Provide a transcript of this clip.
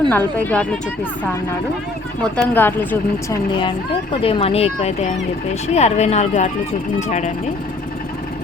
40 ఘాట్లు చూపిస్తా అన్నాడు. మొత్తం ఘాట్లు చూపించండి అంటే కొద్దిగా మనీ ఎక్కువవుతాయి అని చెప్పేసి 64 ఘాట్లు చూపించాడండి.